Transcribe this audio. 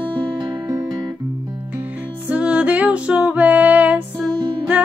Se Deus soubesse.